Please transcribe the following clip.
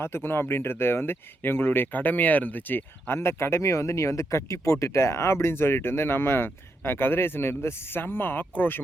பார்த்துக்கணும் அப்படின்றத வந்து எங்களுடைய கடமையாக இருந்துச்சு. அந்த கடமையை வந்து நீ வந்து கட்டி போட்டுட்ட அப்படின்னு சொல்லிட்டு வந்து நம்ம கதிரேசன் இருந்து செம்ம ஆக்ரோஷம்.